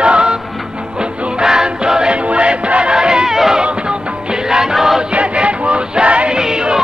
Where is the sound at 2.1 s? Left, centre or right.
Right; by 3.6 s centre.